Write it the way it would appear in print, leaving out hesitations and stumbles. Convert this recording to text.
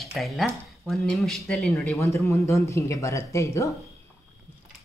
ಕಷ್ಟ ಇಲ್ಲ. ಒಂದು ನಿಮಿಷದಲ್ಲಿ ನೋಡಿ, ಒಂದ್ರ ಮುಂದೊಂದು ಹೀಗೆ ಬರುತ್ತೆ ಇದು.